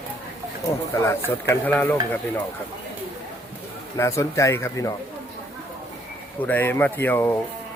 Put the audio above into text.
โอ้ตลาดสดกันทราล่มครับพี่น้องครับ น่าสนใจครับพี่น้อง ผู้ใดมาเที่ยว